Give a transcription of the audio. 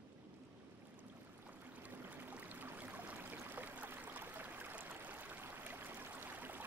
(no speech)